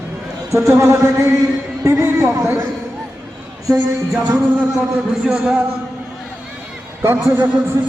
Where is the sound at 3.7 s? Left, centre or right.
Right.